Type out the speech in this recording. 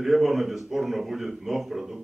Востребовано бесспорно будет вновь продукт.